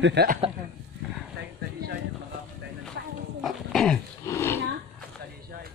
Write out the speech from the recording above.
Tayong Talisay,